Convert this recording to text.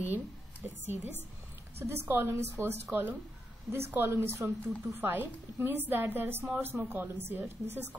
Name. Let's see this. So this column is first column. This column is from 2 to 5. It means that there are small, small columns here. This is